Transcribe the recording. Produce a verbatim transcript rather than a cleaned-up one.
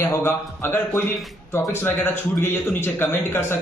होगा। अगर कोई भी टॉपिक्स वगैरह छूट गई है तो नीचे कमेंट कर सकते।